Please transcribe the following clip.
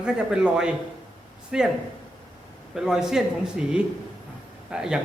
ก็จะเป็นรอย เสี้ยน เป็นรอยเสี้ยนของสี อย่าง